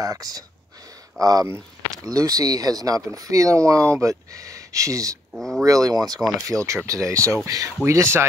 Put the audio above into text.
Lucy has not been feeling well, but she's really wants to go on a field trip today. So we decided.